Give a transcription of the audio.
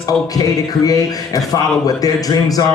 Okay to create and follow what their dreams are.